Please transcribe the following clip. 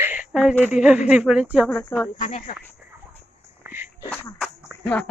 আমি রেডি হয়ে বেরিয়ে পড়েছি আমরা সবাই।